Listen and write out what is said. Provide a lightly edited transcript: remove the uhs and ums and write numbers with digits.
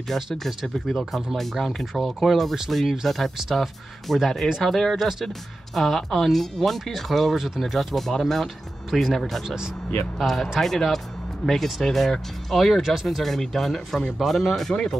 Adjusted, because typically they'll come from like GroundControl, coilover sleeves, that type of stuff, where that is how they are adjusted. On one piece coilovers with an adjustable bottom mount, please never touch this. Yep. Tighten it up, make it stay there. All your adjustments are going to be done from your bottom mount. If you want to get the